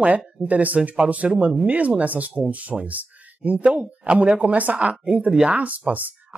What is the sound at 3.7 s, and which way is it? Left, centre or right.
Speech, right.